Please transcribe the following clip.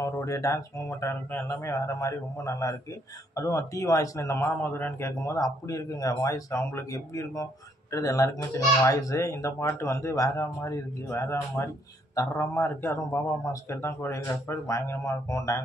அவருடைய டான்ஸ் மூமெண்ட்டாக இருக்கட்டும், எல்லாமே வேறு மாதிரி ரொம்ப நல்லா இருக்குது. அதுவும் தீ வாய்ஸில் இந்த மாமதுரைன்னு கேட்கும்போது அப்படி இருக்குங்க வாய்ஸ். அவங்களுக்கு எப்படி இருக்கும்ன்றது எல்லாருக்குமே தெரியும் வாய்ஸு. இந்த பாட்டு வந்து வேறு மாதிரி இருக்குது, வேறு மாதிரி தரமாக இருக்குது. அதுவும் பாபா பாஸ்கர் தான் கோரியோகிராஃபர், பயங்கரமாக இருக்கும் டான்ஸ்.